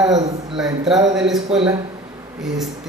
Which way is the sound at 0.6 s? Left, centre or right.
Centre.